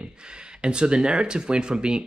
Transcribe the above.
And so the narrative went from being